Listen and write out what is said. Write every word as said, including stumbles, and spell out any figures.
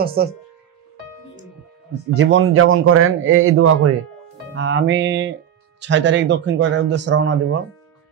জীবন যাপন করেন, এই দোয়া করি। আমি ছয় তারিখ দক্ষিণ কোরিয়ার উদ্দেশ্যে রওনা দেব।